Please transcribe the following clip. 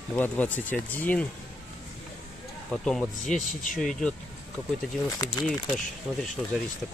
2,21. Потом вот здесь еще идет какой-то 99 аж. Смотри, что за рис такой.